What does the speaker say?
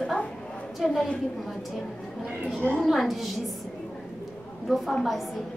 Ah, toenda ipi kumatenga? Ndikati zvemuno handizvizi, ndofamba sei?